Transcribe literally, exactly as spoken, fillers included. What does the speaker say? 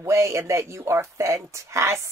Way and that you are fantastic.